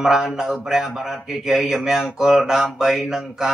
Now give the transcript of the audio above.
រើននៅព្រះបរិត្តជ័យមង្គល ដើម្បីនឹងកា